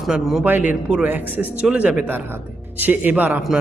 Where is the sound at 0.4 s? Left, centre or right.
Right.